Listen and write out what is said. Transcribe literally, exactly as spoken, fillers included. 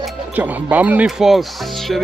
চলো, বামনি ফলস।